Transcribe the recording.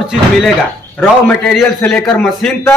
चीज मिलेगा, raw material से लेकर मशीन तक।